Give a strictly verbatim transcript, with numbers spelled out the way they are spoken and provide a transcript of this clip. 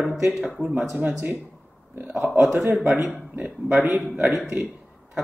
বাড়িতে ঠাকুর মাঝে মাঝে অধরের বাড়ি বাড়ির গাড়িতে।